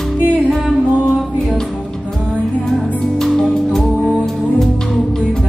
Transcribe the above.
Que remove as montanhas com todo cuidado.